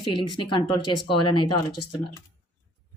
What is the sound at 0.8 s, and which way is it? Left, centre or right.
Speech, left.